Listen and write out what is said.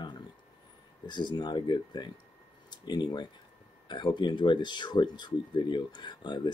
This is not a good thing. Anyway, I hope you enjoyed this short and sweet video. This